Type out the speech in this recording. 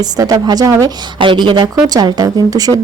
পেস্তাটা ভাজা হবে। আর এদিকে দেখো চালটাও কিন্তু সেদ্ধ।